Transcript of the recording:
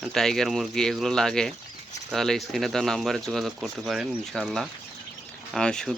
Tiger মুরগি এগুলো লাগে, তাহলে স্ক্রিনে দেওয়া নাম্বারে যোগাযোগ করতে পারেন ইনশাআল্লাহ। আর শুধু।